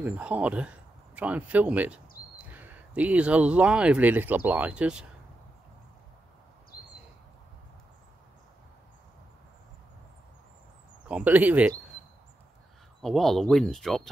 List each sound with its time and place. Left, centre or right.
0.0 s speech: centre
11.1 s speech: centre
13.0 s speech: centre